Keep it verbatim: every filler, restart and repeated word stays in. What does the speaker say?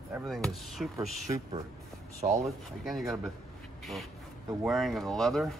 Everything is super, super solid. Again, you got a bit the, the wearing of the leather.